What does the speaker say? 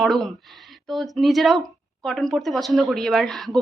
নরম, তো নিজেরাও কটন পরতে পছন্দ করি। এবার।